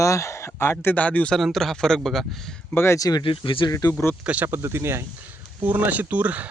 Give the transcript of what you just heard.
8 ते 10 दिवसानंतर हा फरक बघा. बघा याची व्हेजिटेटिव्ह ग्रोथ कशा पद्धतीने आहे. पूर्ण अशी तूर.